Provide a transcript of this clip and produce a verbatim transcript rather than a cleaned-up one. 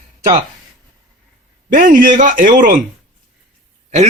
자, 맨 위에가 에어런.